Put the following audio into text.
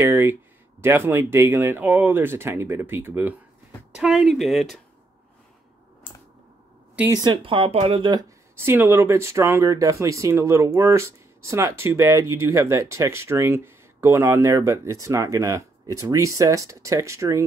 Definitely digging it. Oh, there's a tiny bit of peekaboo. Tiny bit. Decent pop out of the... Seen a little bit stronger. Definitely seen a little worse. It's not too bad. You do have that texturing going on there, but it's not gonna... It's recessed texturing.